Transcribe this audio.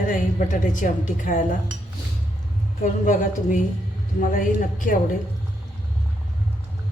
आहे बटाट्याची आमटी खायला. करून बघा तुम्ही, तुम्हालाही नक्की आवडेल.